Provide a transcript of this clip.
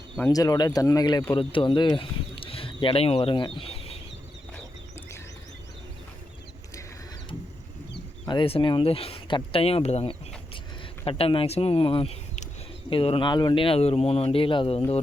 மஞ்சளோட தன்மைகளை பொறுத்து வந்து எடையும் வருங்க. அதே சமயம் வந்து கட்டையும் அப்படி தாங்க. கட்டை மேக்ஸிமம் இது ஒரு 4 வண்டினா அது ஒரு 3 வண்டியில் அது வந்து.